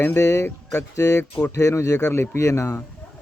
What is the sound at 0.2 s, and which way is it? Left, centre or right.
Speech, left.